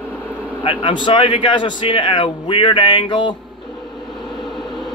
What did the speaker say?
I'm sorry if you guys are seeing it at a weird angle.